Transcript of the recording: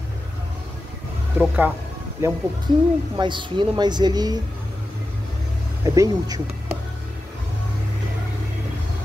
Trocar. Ele é um pouquinho mais fino, mas ele é bem útil.